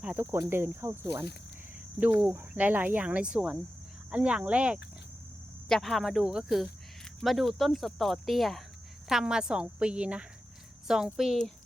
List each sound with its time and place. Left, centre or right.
0.2 s speech: right
2.0 s speech: right
5.6 s a woman's voice: centre
7.2 s a woman's voice: centre